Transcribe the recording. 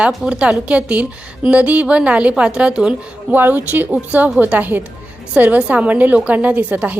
बाळापूर तालुक्यातील नदी व नालेपात्रातून वाळूची उपसा होत आहेत, सर्वसामान्य लोकांना दिसत आहे.